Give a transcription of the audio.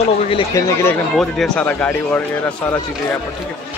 लोगों के लिए खेलने के लिए एकदम बहुत ही ढेर सारा गाड़ी वगैरह सारा चीज़ें यहाँ पर, ठीक है।